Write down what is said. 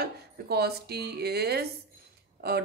Because T is